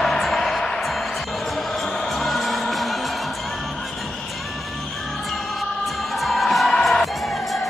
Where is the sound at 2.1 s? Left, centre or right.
Centre.